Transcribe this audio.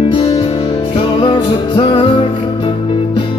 Szkoda, że tak.